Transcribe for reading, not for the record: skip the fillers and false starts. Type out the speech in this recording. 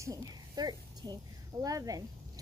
13, 11.